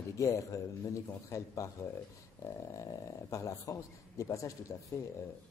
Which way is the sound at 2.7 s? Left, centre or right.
Left.